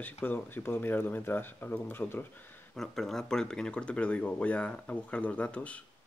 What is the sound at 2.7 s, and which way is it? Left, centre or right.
Speech, centre.